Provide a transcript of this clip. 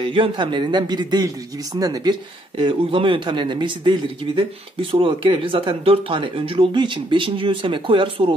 Yöntemlerinden biri değildir gibisinden de bir uygulama yöntemlerinden birisi değildir gibi de bir soru olarak gelebilir. Zaten 4 tane öncül olduğu için 5. ÖSYM koyar soru.